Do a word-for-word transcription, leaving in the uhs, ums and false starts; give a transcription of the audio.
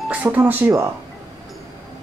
クソ楽しいわ。